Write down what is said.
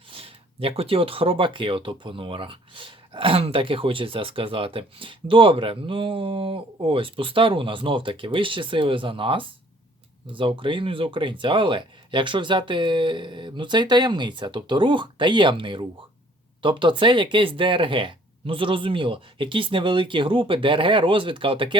Як оті от хробаки ото по норах. Так і хочеться сказати. Добре, ну ось, пуста руна, знов таки, вищі сили за нас, за Україну і за українця. Але якщо взяти, ну це й таємниця, тобто рух, таємний рух. Тобто це якесь ДРГ. Ну, зрозуміло, якісь невеликі групи, ДРГ, розвідка, отаке.